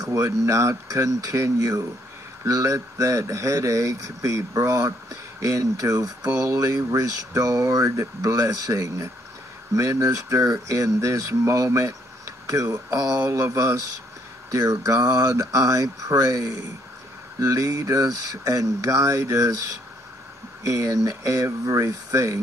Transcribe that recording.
Would not continue. Let that headache be brought into fully restored blessing. Minister in this moment to all of us. Dear God, I pray, lead us and guide us in everything.